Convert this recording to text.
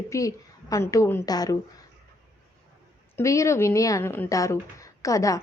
చెప్పి అంటూ ఉంటారు. మీరు విని ఉంటారు కదా.